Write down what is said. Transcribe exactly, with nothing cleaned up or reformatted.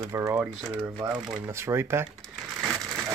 The varieties that are available in the three pack.